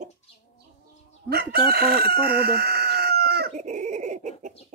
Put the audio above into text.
Ну, такая порода.